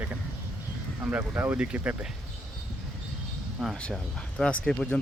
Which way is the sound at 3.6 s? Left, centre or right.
Centre.